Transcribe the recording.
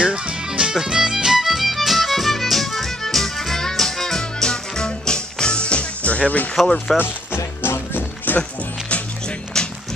Here. They're having Colorfest.